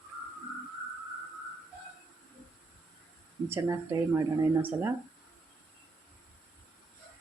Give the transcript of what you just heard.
ಚೆನ್ನಾಗಿ ಫ್ರೈ ಮಾಡೋಣ ಇನ್ನೊಂದು ಸಲ.